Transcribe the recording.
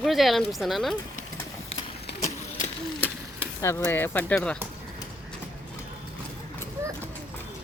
కూడా చేయాలనిపిస్తున్నా. అరే పడ్డాడు రా.